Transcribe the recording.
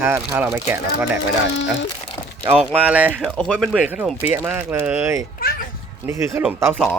ถ้าเราไม่แกะเราก็แดกไม่ได้อะ ออกมาแล้ว โอ้ยมันเหมือนขนมเปี๊ยะมากเลย นี่คือขนมเต้าสอ